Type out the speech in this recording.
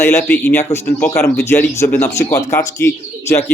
Najlepiej im jakoś ten pokarm wydzielić, żeby na przykład kaczki czy jakieś